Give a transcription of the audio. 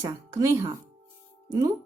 Книга. Ну,